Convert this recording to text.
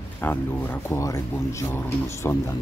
Allora, cuore, buongiorno, sto andando.